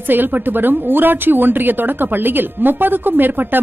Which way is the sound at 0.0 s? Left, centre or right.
Right.